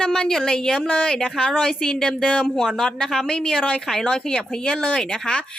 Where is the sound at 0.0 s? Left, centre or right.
Centre.